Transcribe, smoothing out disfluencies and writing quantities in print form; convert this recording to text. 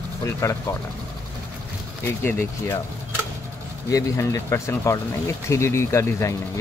Full कड़क cotton. एक ये देखिए आप, ये भी 100% कॉटन है। ये 3D का डिज़ाइन है।